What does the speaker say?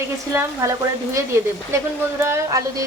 রেখেছিলাম, ভালো করে ধুয়ে দিয়ে দেবো। দেখুন বন্ধুরা, আলু দিয়ে।